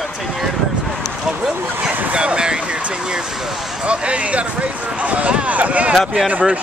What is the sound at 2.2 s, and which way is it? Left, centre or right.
Speech, centre.